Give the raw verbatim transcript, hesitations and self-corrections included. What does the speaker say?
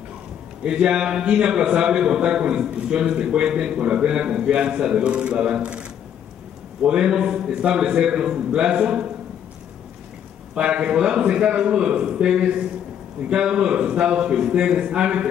Es ya inaplazable contar con instituciones que cuenten con la plena confianza de los ciudadanos. Podemos establecernos un plazo para que podamos en cada uno de los ustedes, en cada uno de los estados que ustedes han